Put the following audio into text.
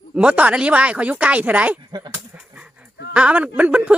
บ่ตอดอีหลีบ่อ้าย ข้อยอยู่ใกล้เท่าใด อ้าว มัน